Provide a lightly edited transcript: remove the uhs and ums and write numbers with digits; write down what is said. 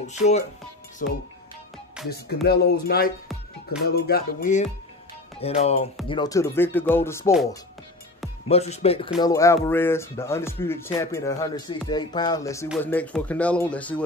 Short. So this is Canelo's night. Canelo got the win. And, you know, to the victor go the spoils. Much respect to Canelo Alvarez, the undisputed champion at 168 pounds. Let's see what's next for Canelo. Let's see what